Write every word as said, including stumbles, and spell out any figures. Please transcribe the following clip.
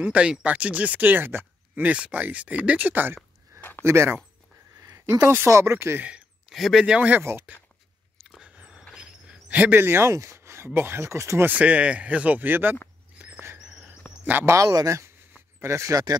Não tem partido de esquerda nesse país. Tem identitário, liberal. Então sobra o quê? Rebelião e revolta. Rebelião, bom, ela costuma ser resolvida na bala, né? Parece que já tem.